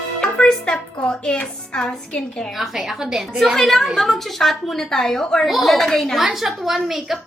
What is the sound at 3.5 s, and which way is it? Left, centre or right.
A woman's voice, centre.